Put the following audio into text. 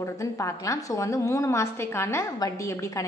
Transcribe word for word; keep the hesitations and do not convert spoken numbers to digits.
போடுறதுன்னு பார்க்கலாம். ஸோ வந்து மூணு மாதத்துக்கான வட்டி எப்படி கணக்கு.